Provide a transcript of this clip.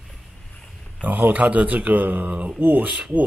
然后它的这个握。